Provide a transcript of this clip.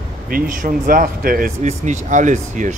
Wie ich schon sagte, es ist nicht alles hier.